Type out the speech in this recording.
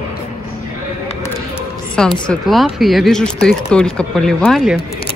Sunset Love. И я вижу, что их только поливали.